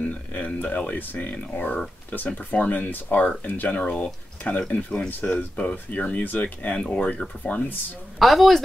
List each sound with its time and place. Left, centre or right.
0.0 s speech: left
8.2 s speech: centre